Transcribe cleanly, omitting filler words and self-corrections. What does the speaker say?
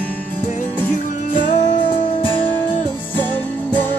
When you love someone.